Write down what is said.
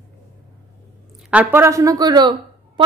আর পড়াশোনা করো।